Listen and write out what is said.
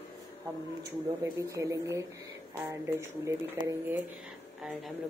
हम झूलों पे भी खेलेंगे एंड झूले भी करेंगे एंड हम लोग।